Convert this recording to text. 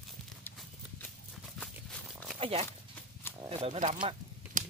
Ấy dạ. Cái tự nó đâm á.